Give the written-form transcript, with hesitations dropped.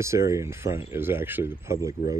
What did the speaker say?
This area in front is actually the public road.